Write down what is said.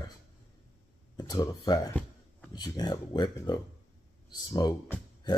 Until the fire. But you can have a weapon though. Smoke.